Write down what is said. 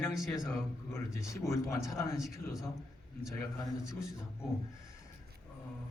밀양시에서 그걸 이제 15일 동안 차단을 시켜줘서 저희가 그 안에서 찍을 수 있었고.